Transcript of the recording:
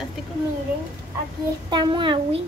Miren, aquí está Maui.